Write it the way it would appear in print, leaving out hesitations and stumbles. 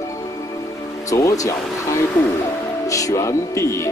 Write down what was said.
左脚开步，旋臂。